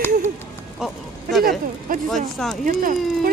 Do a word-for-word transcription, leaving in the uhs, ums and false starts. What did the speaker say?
あ、ありがとう、おじさん。おじさん。やった。これ。